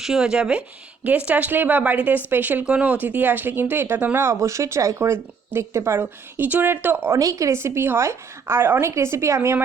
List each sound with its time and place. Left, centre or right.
0.0 s speech: centre; by 7.2 s right
7.2 s a woman's voice: right